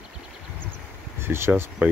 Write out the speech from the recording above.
Сейчас